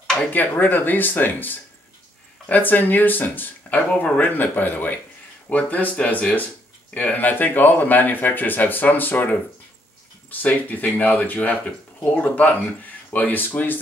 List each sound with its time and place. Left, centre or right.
0.3 s speech: left